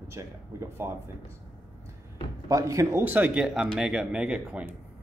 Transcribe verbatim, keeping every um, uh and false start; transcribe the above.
The checker. We've got five things. But you can also get a mega, mega queen.